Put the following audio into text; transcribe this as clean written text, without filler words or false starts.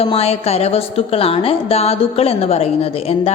കരവസ്തുക്കളാണ് ധാതുക്കൾ എന്ന് പറയുന്നത്.